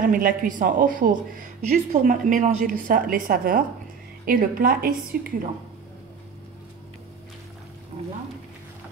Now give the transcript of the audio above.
Termine la cuisson au four juste pour mélanger les saveurs et le plat est succulent. Voilà.